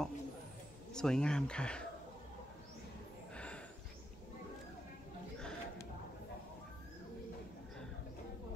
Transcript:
สวยงามค่ะ